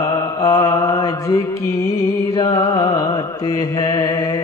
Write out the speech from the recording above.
आज की रात है।